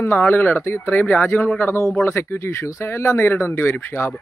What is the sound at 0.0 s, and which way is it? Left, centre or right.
Speech, left.